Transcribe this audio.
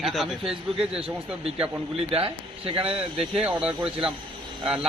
আমি ফেসবুকে যে সমস্ত বিজ্ঞাপনগুলি দেয় সেখানে দেখে অর্ডার করেছিলাম।